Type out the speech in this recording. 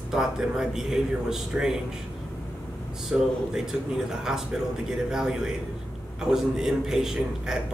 Thought that my behavior was strange, so they took me to the hospital to get evaluated. I was an inpatient at